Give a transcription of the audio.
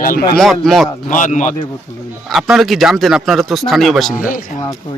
মদ মদ। মদ মদ। আপনারা কি জানতেন? আপনারা তো স্থানীয় বাসিন্দা। আমরা তো।